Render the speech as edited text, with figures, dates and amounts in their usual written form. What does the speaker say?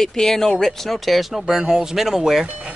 Here, no rips, no tears, no burn holes, minimal wear.